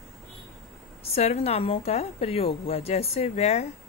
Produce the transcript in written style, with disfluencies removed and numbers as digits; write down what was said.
सर्वनामों का प्रयोग हुआ, जैसे वह।